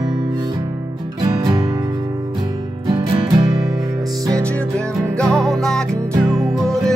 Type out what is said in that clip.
Since you've been gone, I can do whatever.